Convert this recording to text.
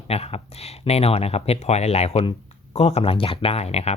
นะครับ แน่นอนนะครับเพชรพลอยหลายๆ คนก็กำลังอยากได้นะครับ